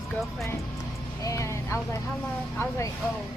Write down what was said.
Girlfriend, and I was like, how long? I was like, oh.